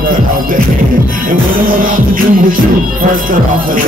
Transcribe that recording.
Cut off the hand. And what am I about to do with you? First cut off the